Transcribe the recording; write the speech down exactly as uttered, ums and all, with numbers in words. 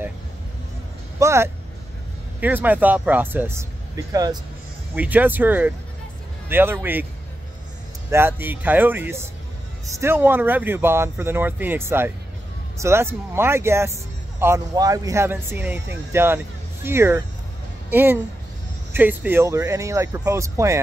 But here's my thought process, because we just heard the other week that the Coyotes still want a revenue bond for the North Phoenix site. So that's my guess on why we haven't seen anything done here in Chase Field or any like proposed plan.